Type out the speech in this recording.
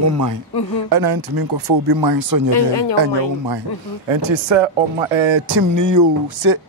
Wo man ɛna ntumi nkɔfa obi man so nyɛ dɛ ɛnyɛ wo man. Nti sɛ ɔma team no yi o sɛ.